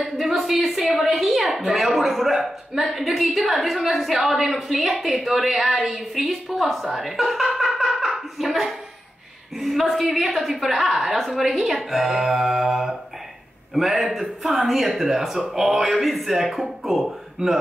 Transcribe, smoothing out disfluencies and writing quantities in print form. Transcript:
Du måste ju se vad det heter. Nej, men jag borde få rätt. Men du kan ju inte bara, det är som jag ska säga, ja, det är något kletigt och det är i fryspåsar. Ja, men man ska ju veta typ vad det är, alltså vad det heter. Men inte fan heter det? Alltså, åh, jag vill säga kokonöt.